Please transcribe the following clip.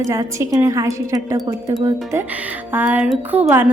যাচ্ছি এখানে হাসি ঠাট্টা করতে করতে, আর খুব আনন্দ।